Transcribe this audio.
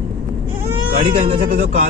गाड़ी का अच्छा कार।